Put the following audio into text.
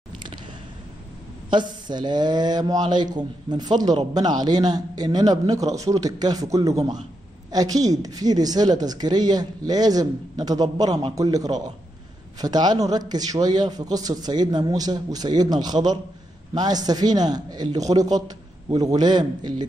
السلام عليكم. من فضل ربنا علينا إننا بنقرأ سورة الكهف كل جمعة. أكيد في رسالة تذكيرية لازم نتدبرها مع كل قراءة. فتعالوا نركز شوية في قصة سيدنا موسى وسيدنا الخضر مع السفينة اللي خرقت والغلام اللي.